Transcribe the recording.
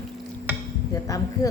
เดี๋ยวตำเครื่อง